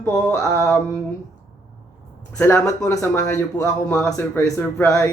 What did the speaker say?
Po, salamat po na samahan niyo po ako, mga ka-surprise surprise.